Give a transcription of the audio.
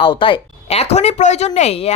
আওতায়। এখনই প্রয়োজন নেই।